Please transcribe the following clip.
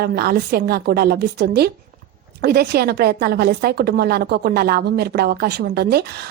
ఆలస్యంగా కూడా లభిస్తుంది. విదేశీయాన ప్రయత్నాలు ఫలిస్తాయి. కుటుంబంలో అనుకోకుండా లాభం ఏర్పడే అవకాశం ఉంటుంది.